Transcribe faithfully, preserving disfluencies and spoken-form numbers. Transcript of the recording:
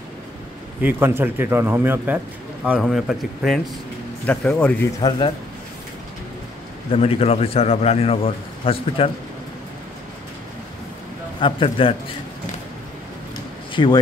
He consulted on homeopath, our homeopathic friends, Doctor Arijit Haldar, the medical officer of Raninagar Hospital. After that, she went.